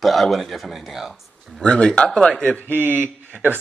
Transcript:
But I wouldn't give him anything else. Really? I feel like if